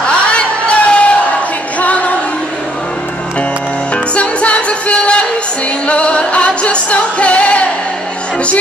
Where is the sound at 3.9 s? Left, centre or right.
Left.